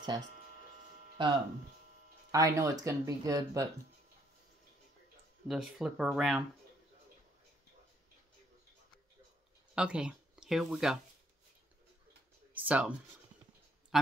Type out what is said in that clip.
Test. I know it's going to be good, but just flip her around. Okay, here we go. So,